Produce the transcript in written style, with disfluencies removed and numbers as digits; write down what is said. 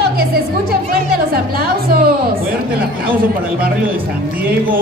Que se escuchen fuerte los aplausos. Fuerte el aplauso para el barrio de San Diego.